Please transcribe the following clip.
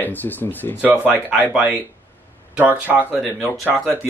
Consistency. So if like I bite dark chocolate and milk chocolate, the